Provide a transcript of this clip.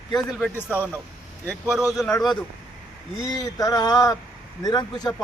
కేసులు పెట్టిస్తా ఉన్నావు. ఎక్కువ రోజులు నడవదు. ఈ తరహా నిరంకుశ.